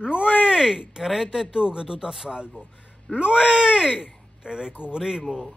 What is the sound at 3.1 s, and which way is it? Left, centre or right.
Speech, right.